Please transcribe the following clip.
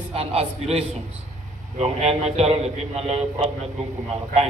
And aspirations. Dong en macalo ladit ma loyo kot me tung kumalo kany.